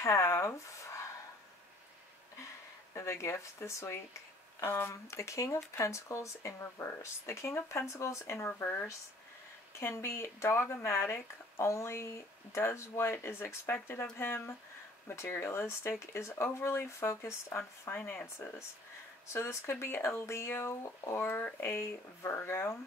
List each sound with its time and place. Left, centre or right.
0.0 s speech: left
2.3 s speech: left
11.5 s speech: left
19.2 s speech: left